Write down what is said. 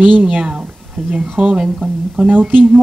Niña o alguien joven con autismo.